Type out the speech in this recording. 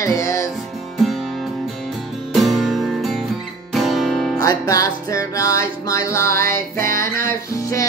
Is. I bastardized my life and I've shit.